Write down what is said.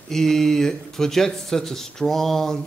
He projects such a strong